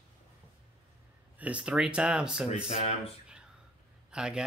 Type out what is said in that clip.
It's 3 times since 3 times. I got.